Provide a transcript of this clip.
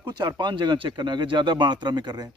आपको 4-5 जगह चेक करना है अगर ज़्यादा मात्रा में कर रहे हैं।